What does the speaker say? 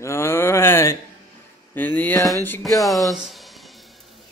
All right. In the oven she goes.